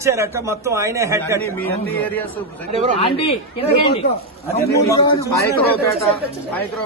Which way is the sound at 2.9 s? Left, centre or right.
Centre.